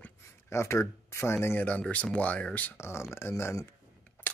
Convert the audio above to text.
After finding it under some wires, and then